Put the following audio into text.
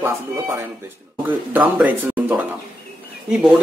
ക്ലാസ്സിലൂടെ പറയാൻ ഉദ്ദേശിക്കുന്നത്. നമുക്ക് ഡ്രം ബ്രേക്സിൽ നിന്ന് തുടങ്ങാം. ഈ ബോർഡിൽ